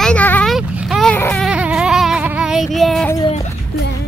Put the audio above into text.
ไหน